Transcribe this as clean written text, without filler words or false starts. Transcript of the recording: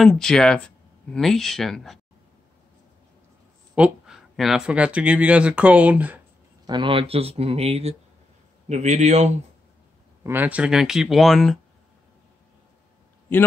Jeff Nation. Oh, and I forgot to give you guys a code. I know I just made the video. I'm actually gonna keep one.